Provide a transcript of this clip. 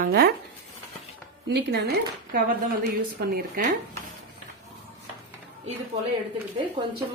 இன்னைக்கு நான் கவர் தான் வந்து யூஸ் பண்ணியிருக்கேன். இது போல் எடுத்துக்கிட்டு கொஞ்சமாக.